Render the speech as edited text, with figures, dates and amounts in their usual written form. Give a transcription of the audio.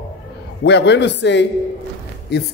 We are going to say it's